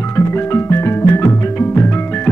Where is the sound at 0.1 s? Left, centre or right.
Left.